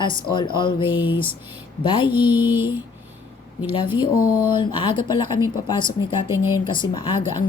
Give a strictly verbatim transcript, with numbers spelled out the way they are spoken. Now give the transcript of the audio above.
Us all always. Bye! We love you all. Maaga pala kami papasok ni tatay ngayon kasi maaga ang